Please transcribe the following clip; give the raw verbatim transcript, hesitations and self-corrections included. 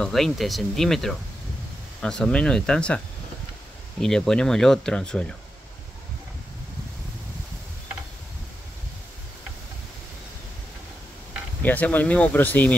veinte centímetros más o menos de tanza y le ponemos el otro anzuelo. Y hacemos el mismo procedimiento.